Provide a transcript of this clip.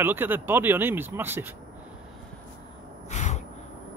Look at the body on him, he's massive.